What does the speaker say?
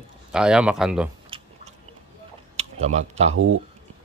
Saya makan tuh sama tahu.